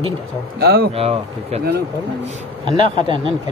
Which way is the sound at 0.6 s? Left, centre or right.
Right.